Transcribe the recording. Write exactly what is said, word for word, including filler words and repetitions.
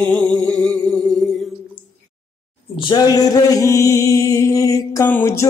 जल रही कमजोर।